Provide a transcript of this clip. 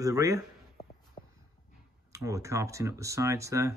The rear, all the carpeting up the sides there.